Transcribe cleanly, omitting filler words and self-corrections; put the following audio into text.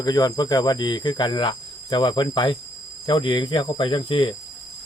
ก็ย้อนเพิ่นก็ว่าดีคือกันละแต่ว่าเพิ่นไป เจ้าดีจังซี่เขาไปจังซี่